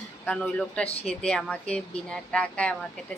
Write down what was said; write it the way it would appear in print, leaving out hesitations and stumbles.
কারণ ওই লোকটা সেদে আমাকে বিনা টাকায় আমাকে একটা।